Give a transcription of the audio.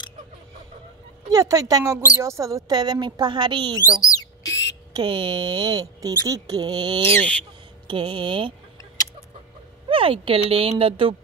Yo estoy tan orgullosa de ustedes, mis pajaritos. ¿Qué? Titi, ¿qué? ¿Qué? Ay, qué lindo tu